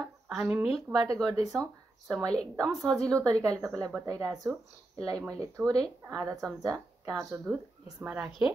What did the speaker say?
हामी मिल्कबाट गर्दैछौँ। सो मैले एकदम सजिलो तरिकाले तपाईलाई बताइरहेको छु। यसलाई मैले थोरै आधा चम्चा काँचो दुध यसमा राखेँ।